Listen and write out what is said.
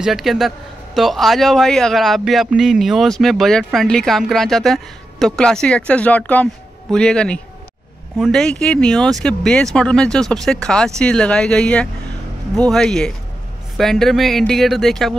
Budget के अंदर। तो आ जाओ भाई, अगर आप भी अपनी नियोस में बजट फ्रेंडली काम कराना चाहते हैं तो classicaccess.com भूलिएगा नहीं। Hyundai की नियोस के बेस मॉडल में जो सबसे खास चीज़ लगाई गई है वो है ये फेंडर में इंडिकेटर। देखिए आपको।